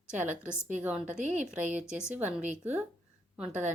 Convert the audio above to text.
చాలా క్రిస్పీగా ఉంటుంది. ఈ ఫ్రై వచ్చేసి 1 వీక్ ఉంటుంది.